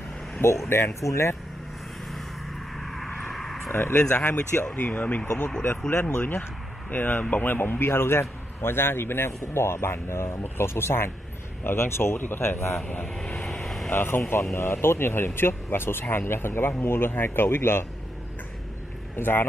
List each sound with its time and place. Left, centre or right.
0.7 s a man's voice: left
2.8 s vehicle: centre
3.7 s speech: left
4.2 s speech: left
5.9 s speech: left
7.8 s a man's voice: left
13.1 s vehicle: centre
13.8 s speech: left
19.1 s speech: left